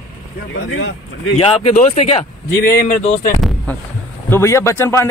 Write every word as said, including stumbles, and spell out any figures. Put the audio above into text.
या आपके दोस्त है क्या? जी भैया, ये मेरे दोस्त हैं। हाँ। तो भैया बच्चन पांडे।